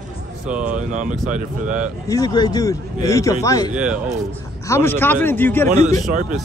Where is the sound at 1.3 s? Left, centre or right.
Centre.